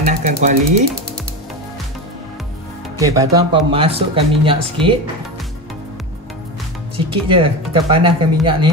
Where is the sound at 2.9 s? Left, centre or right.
Centre.